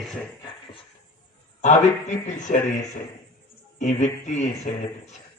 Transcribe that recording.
యేసయ్య కేకేశాడు. ఆ వ్యక్తి పిలిచాడు యేసయ్యని, ఈ వ్యక్తి యేసయ్యని పిలిచాడు.